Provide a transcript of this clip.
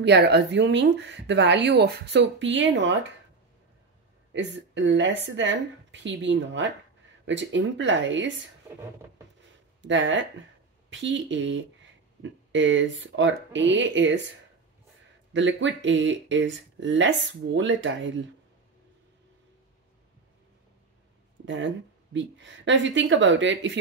We are assuming the value of, so PA naught is less than PB naught, which implies that PA is, or A is, the liquid A is less volatile than B. Now, if you think about it, if you